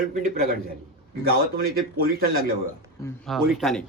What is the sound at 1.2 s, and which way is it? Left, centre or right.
A man's voice, right.